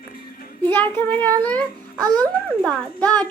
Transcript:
Güzel kameraları alalım da daha.